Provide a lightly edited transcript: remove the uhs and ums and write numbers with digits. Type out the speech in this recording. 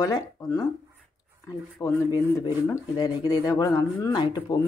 ഒന്ന് അല്പം ഒന്ന് വെന്ത് വരുമ്പം ഇതിലേക്ക് ഇതേപോലെ നന്നായിട്ട് പൊങ്ങി.